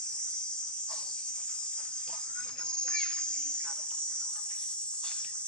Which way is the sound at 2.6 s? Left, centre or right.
Left.